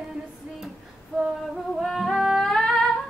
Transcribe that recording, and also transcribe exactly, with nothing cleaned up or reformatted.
Asleep for a while.